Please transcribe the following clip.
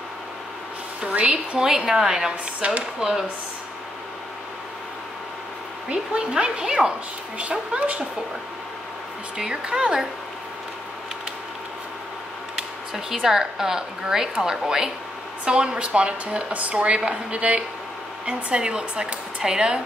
3.9, I was so close. 3.9 pounds. You're so close to 4. Let's do your collar. So he's our gray collar boy. Someone responded to a story about him today and said he looks like a potato.